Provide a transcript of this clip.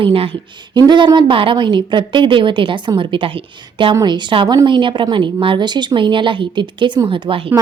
महिना आहे. हिंदू धर्मात 12 महिने प्रत्येक देवतेला समर्पित आहे. त्यामुळे श्रावण महिन्याप्रमाणे मार्गशीर्ष महिन्यालाही तितकेच महत्त्व आहे.